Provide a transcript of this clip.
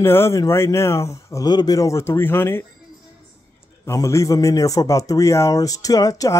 In the oven right now, a little bit over 300. I'm gonna leave them in there for about 3 hours. I